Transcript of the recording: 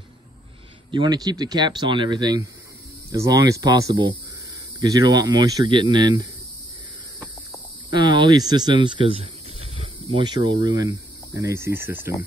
You want to keep the caps on everything as long as possible because you don't want moisture getting in all these systems, because moisture will ruin an AC system.